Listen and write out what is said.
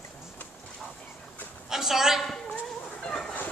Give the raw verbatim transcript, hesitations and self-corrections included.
I'm sorry.